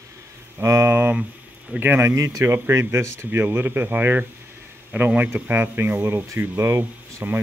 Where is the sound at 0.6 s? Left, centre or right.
Right.